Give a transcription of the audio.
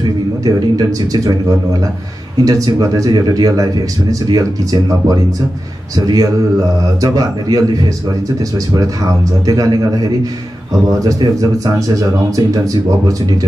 Swimming हो। त्यही भएर इन्टर्नसिप चाहिँ जोइन गर्नु होला। इन्टर्नसिप गर्दा चाहिँ एउटा real life experience real किचनमा परिन्छ। So real जब हामीले रियल्ली फेस गरिन्छ, त्यसपछिबाट थाहा हुन्छ। त्यो कारणले गर्दाखेरि अब जस्तै अब जब चान्सेसहरू आउँछ, इन्टर्नसिप अपर्च्युनिटी।